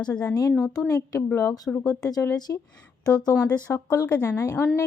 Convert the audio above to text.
জানিয়ে নতুন একটি ব্লগ শুরু করতে চলেছি। তো তোমাদের সকলকে জানাই অনেক।